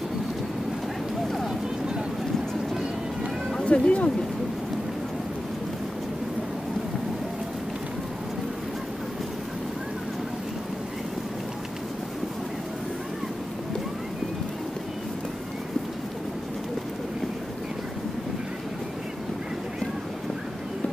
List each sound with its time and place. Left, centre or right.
3.6 s speech: left